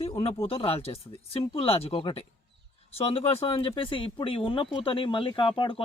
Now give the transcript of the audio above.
ఉన్న పూతను రాల్చేస్తుంది. Simple logic ఒకటే. So అందుకోసం అని చెప్పేసి ఇప్పుడు ఈ ఉన్న పూతని మళ్ళీ కాపాడుకో.